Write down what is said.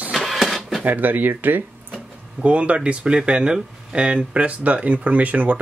At the rear tray, go on the display panel and press the information button.